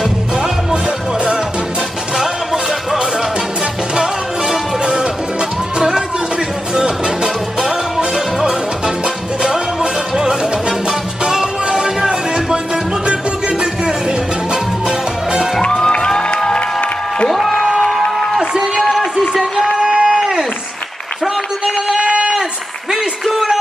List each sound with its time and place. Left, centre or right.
0.0 s music: right
2.1 s music: centre
3.9 s music: right
8.0 s music: right
13.0 s music: right
15.6 s music: left
18.5 s a sound: right
21.6 s run: right